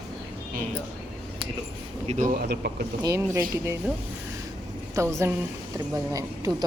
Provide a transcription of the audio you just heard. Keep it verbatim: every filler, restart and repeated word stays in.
ಹ್ಞೂ ಇದು ಇದು ಅದ್ರ ಪಕ್ಕದ್ದು. ಏನು ರೇಟ್ ಇದೆ ಇದು? Thousand triple nine, two.